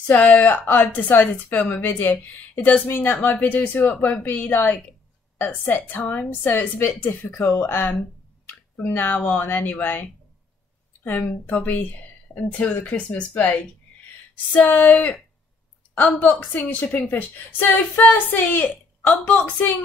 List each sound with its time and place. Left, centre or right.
0.0 s speech: left
11.4 s speech: left